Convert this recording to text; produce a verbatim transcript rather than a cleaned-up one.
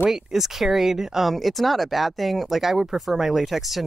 Weight is carried. Um, it's not a bad thing. Like, I would prefer my latex to